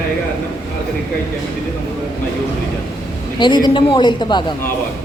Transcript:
കാരണം ആൾക്കാർക്ക് കഴിക്കാൻ വേണ്ടിയിട്ട് നമ്മൾ ഓപ്പണാക്കി കൊടുത്തിരിക്കുകയാണ്. ഏത്, ഇതിന്റെ മുകളിലത്തെ ഭാഗം? ആ ഭാഗം.